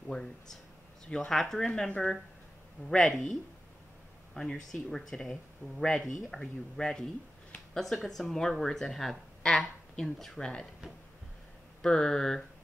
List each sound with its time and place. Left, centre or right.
0.1 s a sound: centre
1.0 s speech: centre
1.3 s speech: centre
2.9 s speech: centre
11.8 s speech: centre